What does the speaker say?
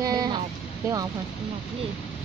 B1. B1 hả? B1 cái gì?